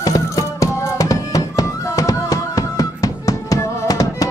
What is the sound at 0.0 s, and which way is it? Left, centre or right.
Music, left.